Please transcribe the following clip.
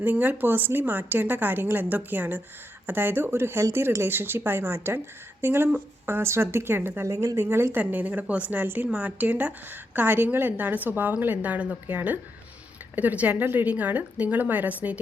നിങ്ങൾ പേഴ്സണലി മാറ്റേണ്ട കാര്യങ്ങൾ എന്തൊക്കെയാണ്, അതായത് ഒരു ഹെൽത്തി റിലേഷൻഷിപ്പായി മാറ്റാൻ നിങ്ങൾ ശ്രദ്ധിക്കേണ്ടത്, അല്ലെങ്കിൽ നിങ്ങളിൽ തന്നെ നിങ്ങളുടെ പേഴ്സണാലിറ്റിയിൽ മാറ്റേണ്ട കാര്യങ്ങൾ എന്താണ്, സ്വഭാവങ്ങൾ എന്താണെന്നൊക്കെയാണ്. ഇതൊരു ജനറൽ റീഡിംഗ് ആണ്. നിങ്ങളുമായി റെസനേറ്റ്.